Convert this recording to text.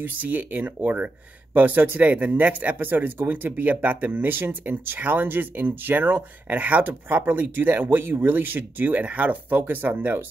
You see it in order. But so today, the next episode is going to be about the missions and challenges in general and how to properly do that and what you really should do and how to focus on those.